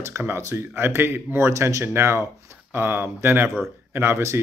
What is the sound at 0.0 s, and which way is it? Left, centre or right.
Speech, right.